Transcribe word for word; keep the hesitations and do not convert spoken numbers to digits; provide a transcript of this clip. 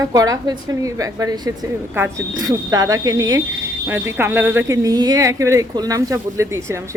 করা হয়েছে। আমি একবার এসেছে কাজ দাদাকে নিয়ে, মানে দুই কামলা দাদাকে নিয়ে একেবারে খোলনামচা বদলে দিয়েছিলাম।